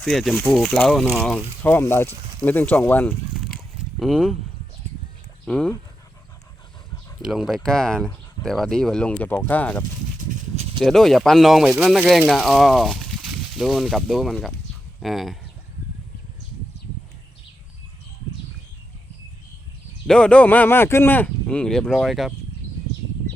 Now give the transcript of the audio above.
เสียจมพูเปล่าน้องห้อมได้ไม่ถึง2 วัน อืม อืม ลงไปก้านะแต่ว่าดีว่าลงจะปอกก้าครับ เสือโดอย่าปั้นน้องไปนั่นนักแรงนะอ๋อ ดูมันครับดูมันครับ โดโดมามาขึ้นมาเรียบร้อยครับ